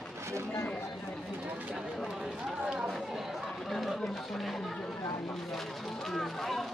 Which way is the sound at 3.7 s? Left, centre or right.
Centre.